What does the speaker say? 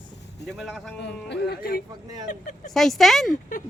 Hindi malakas ang yung fog na yan. Size 10?